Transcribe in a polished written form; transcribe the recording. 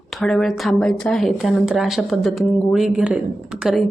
थोडा वेळ थांबायचं आहे. त्यानंतर अशा पद्धतीने गोळी करायची.